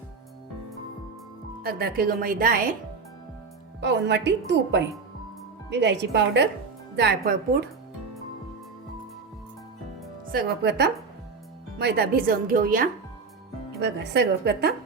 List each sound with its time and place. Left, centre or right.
1.6 s speech: right
3.8 s a woman's voice: right
10.3 s a woman's voice: right